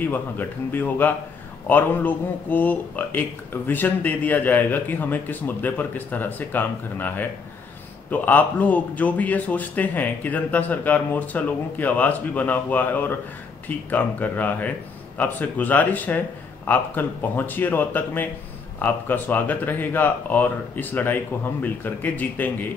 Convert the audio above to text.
वहाँ गठन भी होगा और उन लोगों को एक विजन दे दिया जाएगा कि हमें किस मुद्दे पर किस तरह से काम करना है। तो आप लोग जो भी ये सोचते हैं कि जनता सरकार मोर्चा लोगों की आवाज़ भी बना हुआ है और ठीक काम कर रहा है, आपसे गुजारिश है आप कल पहुंचिए रोहतक में, आपका स्वागत रहेगा और इस लड़ाई को हम मिलकर के जीतेंगे।